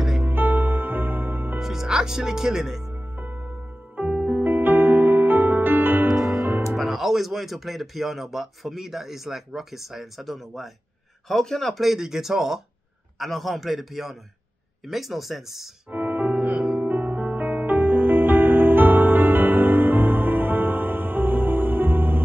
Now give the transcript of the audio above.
She's actually killing it. But I always wanted to play the piano, but for me that is like rocket science. I don't know why. How can I play the guitar and I can't play the piano? It makes no sense.